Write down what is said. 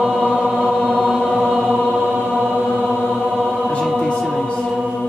A gente tem silêncio.